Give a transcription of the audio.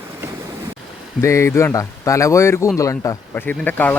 ദേ ഇത് കണ്ട, തല പോയൊരു കൂന്തലാണ് കേട്ടോ. പക്ഷേ ഇതിന്റെ കളർ